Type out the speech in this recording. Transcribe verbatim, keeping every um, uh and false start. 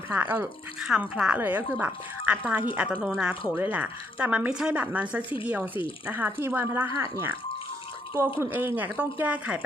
พระเราคำพระเลยก็คือแบบอัตตาหิอัตโนนาโถเลยแหละ แต่มันไม่ใช่แบบนั้นซะทีเดียวสินะคะ ที่วันพฤหัสเนี่ย ตัวคุณเองเนี่ยก็ต้องแก้ไข